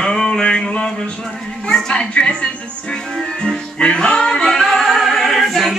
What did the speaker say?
Rolling lovers lane. Where my dress is a screen. We harmonize and